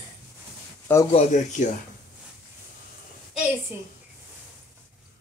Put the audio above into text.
Olha o Golden aqui, ó. Esse.